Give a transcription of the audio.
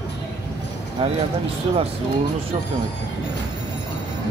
Her yerden istiyorlar sizi. Uğrunuz çok demek ki.